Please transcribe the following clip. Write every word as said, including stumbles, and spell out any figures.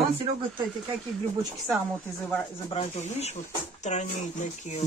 Он, Серега, кстати, какие грибочки сам вот изобразил. Видишь, вот в стороне такие.